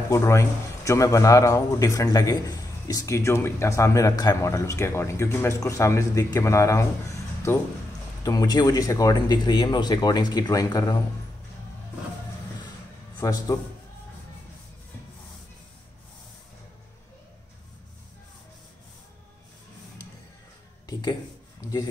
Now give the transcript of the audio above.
आपको ड्राइंग जो मैं बना रहा हूँ वो डिफरेंट लगे इसकी जो सामने रखा है मॉडल उसके अकॉर्डिंग, क्योंकि मैं इसको सामने से देख के बना रहा हूँ तो मुझे वो जिस अकॉर्डिंग दिख रही है मैं उस अकॉर्डिंग इसकी ड्राइंग कर रहा हूँ। फर्स्ट तो ठीक है, जिस।